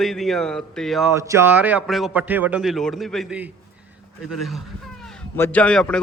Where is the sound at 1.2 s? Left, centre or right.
Centre.